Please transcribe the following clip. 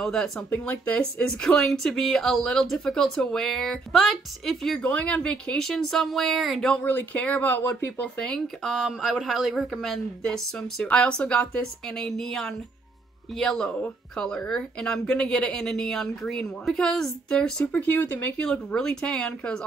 That something like this is going to be a little difficult to wear, but if you're going on vacation somewhere and don't really care about what people think, I would highly recommend this swimsuit. I also got this in a neon yellow color, and I'm gonna get it in a neon green one because they're super cute. They make you look really tan because